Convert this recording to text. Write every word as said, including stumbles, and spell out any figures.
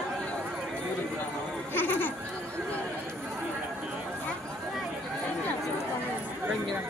இங்கே.